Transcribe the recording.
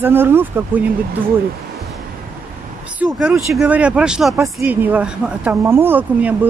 Занырну в какой-нибудь дворик. Все, короче говоря, прошла последнего, там маммолог у меня был.